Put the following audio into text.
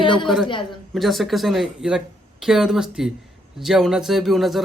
लवकर म्हणजे असं कसं नाही, हिला खेळत बसती, जेवणाचं बिवणाचं.